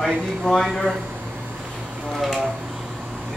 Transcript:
ID grinder.